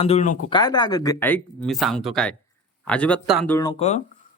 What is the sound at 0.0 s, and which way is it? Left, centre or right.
Speech, centre.